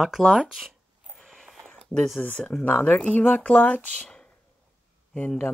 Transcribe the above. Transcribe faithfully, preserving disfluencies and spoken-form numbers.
Clutch. This is another Eva clutch. And um,